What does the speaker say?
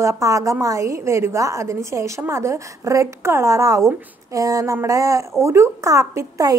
പാകമായി വരിക. അതിനുശേഷം അത് റെഡ് കളറാവും. നമ്മുടെ ഒരു കാപ്പി തൈ.